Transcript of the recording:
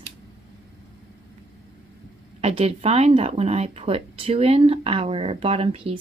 I did find that when I put two in, our bottom piece